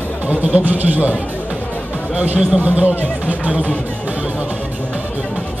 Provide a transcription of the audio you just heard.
Ale to dobrze czy źle? Ja już nie jestem ten rocznik, nikt nie rozumie. To tyle inaczej, że.